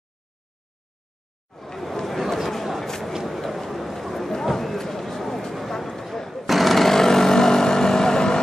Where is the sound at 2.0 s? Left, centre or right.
Centre.